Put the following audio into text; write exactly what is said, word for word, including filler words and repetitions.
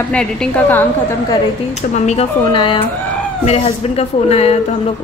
अपने एडिटिंग का काम ख़त्म कर रही थी तो मम्मी का फ़ोन आया, मेरे हस्बैंड का फ़ोन आया, तो हम लोग।